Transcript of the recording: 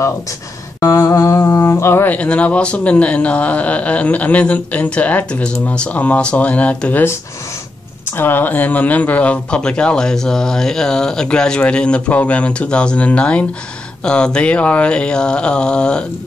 All right, and then I've also been in, I'm into activism. I'm also an activist. I'm a member of Public Allies. I graduated in the program in 2009. They are a